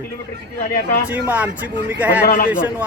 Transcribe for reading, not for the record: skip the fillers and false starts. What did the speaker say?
आमची भूमिका आहे अधिवेशन.